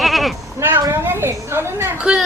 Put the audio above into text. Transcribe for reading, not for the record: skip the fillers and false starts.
เน่าแล้วไงเห็นเขานั่นน่ะ ขึ้น